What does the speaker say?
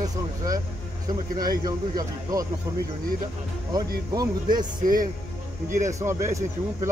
São José, estamos aqui na região do Jardim Tóquio, na Família Unida, onde vamos descer em direção à BR-101 pela